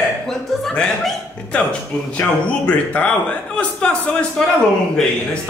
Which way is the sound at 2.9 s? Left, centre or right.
Centre.